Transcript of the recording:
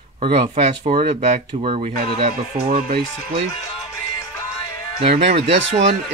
We're going to fast forward it back to where we had it at before, basically. Now remember, this one